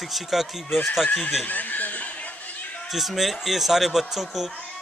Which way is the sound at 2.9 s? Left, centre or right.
Centre.